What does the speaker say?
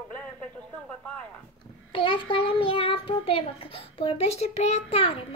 Probleme pentru sâmbătă aia. La școală mie am problemă, că vorbește prea tare.